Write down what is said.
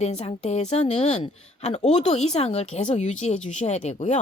된 상태에서는 한 5도 이상을 계속 유지해 주셔야 되고요.